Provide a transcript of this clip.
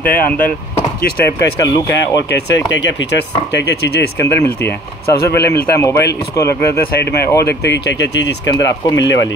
हैं अंदर किस टाइप का इसका लुक है और कैसे क्या क्या फीचर्स, क्या क्या चीज़ें इसके अंदर मिलती हैं। सबसे पहले मिलता है मोबाइल, इसको रख देते हैं साइड में और देखते हैं कि क्या क्या चीज़ इसके अंदर आपको मिलने वाली।